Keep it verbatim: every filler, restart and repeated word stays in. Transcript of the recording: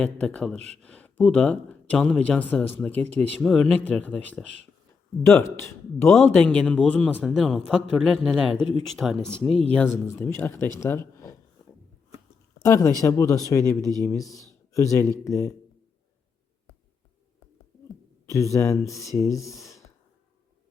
Hayatta kalır. Bu da canlı ve cansız arasındaki etkileşime örnektir arkadaşlar. dört. Doğal dengenin bozulmasına neden olan faktörler nelerdir? üç tanesini yazınız demiş arkadaşlar. Arkadaşlar burada söyleyebileceğimiz özellikle düzensiz.